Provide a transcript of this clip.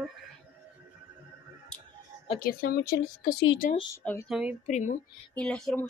Aquí están muchas las casitas, aquí está mi primo y les quiero mostrar.